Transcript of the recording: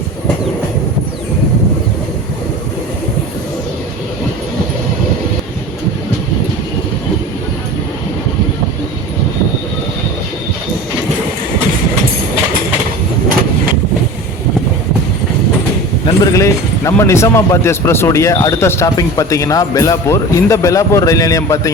நண்பர்களே, நம்ம நிசாமாபாத் எக்ஸ்பிரஸோடைய அடுத்த ஸ்டாப்பிங் பார்த்தீங்கன்னா பெலாப்பூர். இந்த பெலாப்பூர் ரயில் நிலையம் பார்த்தீங்கன்னா